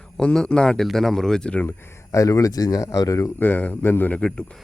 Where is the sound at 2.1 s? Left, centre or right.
Left.